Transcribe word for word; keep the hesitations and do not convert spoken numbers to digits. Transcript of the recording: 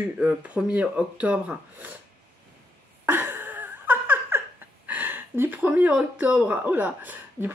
Euh, premier octobre. Du premier octobre, oh là, du